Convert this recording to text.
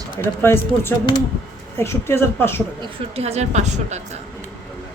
এটা প্রাইস পড়ছে আপু 61,500 টাকা। 61,500 টাকা।